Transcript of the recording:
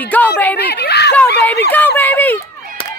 Go, baby! Go, baby! Go, baby!